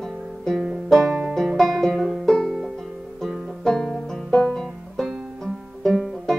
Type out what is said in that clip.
(no speech)